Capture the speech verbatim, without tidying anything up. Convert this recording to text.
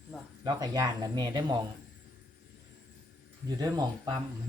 บ่ เราก็ย่านแล้วแม่ได้มอง อยู่ด้วยมองปั๊ม